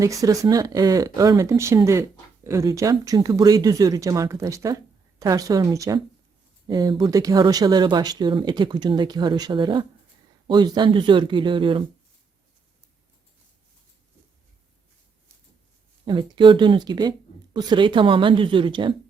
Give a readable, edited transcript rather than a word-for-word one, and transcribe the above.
Sırasını örmedim. Şimdi öreceğim. Çünkü burayı düz öreceğim arkadaşlar. Ters örmeyeceğim. Buradaki haroşalara başlıyorum. Etek ucundaki haroşalara. O yüzden düz örgüyle örüyorum. Evet, gördüğünüz gibi bu sırayı tamamen düz öreceğim.